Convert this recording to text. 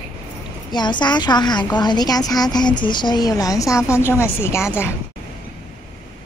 由沙廠行過去呢間餐廳只需要兩三分鐘嘅時間咋。